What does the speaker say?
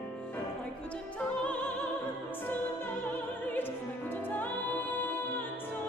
I could have danced all night, I could have danced.